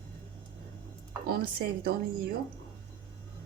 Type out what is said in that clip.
Onu sevdi, onu yiyor.